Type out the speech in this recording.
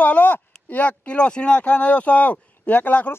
હાલો, 1 kilo સીણા ખાઈને આવ્યો છો, 1 લાખ.